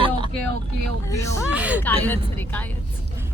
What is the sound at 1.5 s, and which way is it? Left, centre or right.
Speech, centre.